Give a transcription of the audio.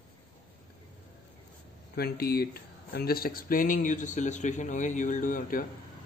28. I'm just explaining you this illustration. Okay, you will do it here.